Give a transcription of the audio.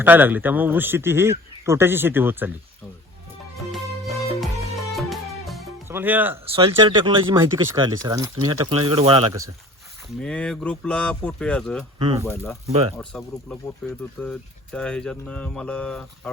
घटायला लागले, त्यामुळे ऊस शेती ही तोट्याची शेती होत चालली. होय. सर, मला ह्या soil charge technology माहिती कशी कळाली सर आणि तुम्ही ह्या टेक्नॉलॉजीकडे वळाला कसं? मी ग्रुपला फोटो यायचं मोबाईलला. व्हॉट्सअप ग्रुपला फोटो येत होतं, त्या ह्याच्यातनं मला.